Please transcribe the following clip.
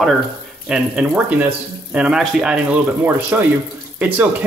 And working this, and I'm actually adding a little bit more to show you, it's okay.